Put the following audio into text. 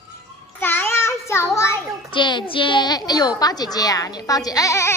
啥呀？小花姐姐，哎呦，抱姐姐啊，你抱姐，哎哎哎。